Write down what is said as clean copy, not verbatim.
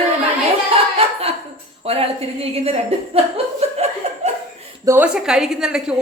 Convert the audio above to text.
ഒരാൾ തിരിഞ്ഞിരിക്കുന്ന, രണ്ട് ദോശ കഴിക്കുന്നിടയ്ക്ക്.